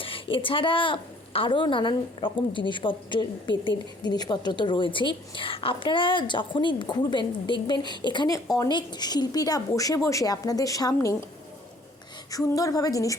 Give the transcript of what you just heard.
এছাড়া আরও নানান রকম জিনিসপত্র, বেতের জিনিসপত্র তো রয়েছেই। আপনারা যখনই ঘুরবেন দেখবেন এখানে অনেক শিল্পীরা বসে বসে আপনাদের সামনেই সুন্দরভাবে জিনিস।